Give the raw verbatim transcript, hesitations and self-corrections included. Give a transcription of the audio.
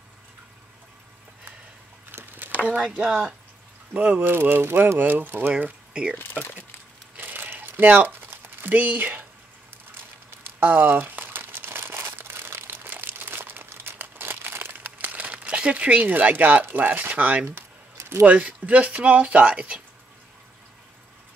And I got, whoa, whoa, whoa, whoa, whoa, where, here, okay. Now, the, uh, citrine that I got last time was the small size.